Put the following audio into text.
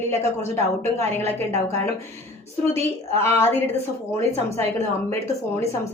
കുറച്ച് ഡൗട്ടും കാര്യങ്ങളൊക്കെ ഉണ്ടാവും. കാരണം ശ്രുതി ആദ്യം അടുത്ത് ഫോണിൽ സംസാരിക്കണത്, അമ്മയടുത്ത് ഫോണിൽ.